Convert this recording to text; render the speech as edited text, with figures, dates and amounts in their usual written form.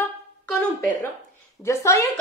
Con un perro. Yo soy el